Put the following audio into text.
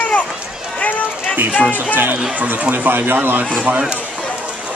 Be 1st and 10 from the 25-yard line for the Pirates.